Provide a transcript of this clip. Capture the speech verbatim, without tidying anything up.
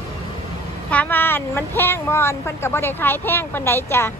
ถามว่ามันแพงบ่เพิ่นก็บ่ได้ขายแพงปานใดจ้ะ